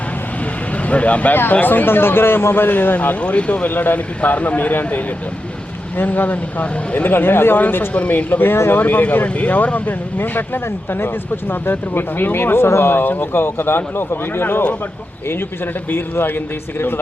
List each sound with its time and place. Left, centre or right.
0.7 s speech: left
1.6 s a man's voice: left
7.1 s speech: left
7.9 s a man's voice: left
10.2 s speech: left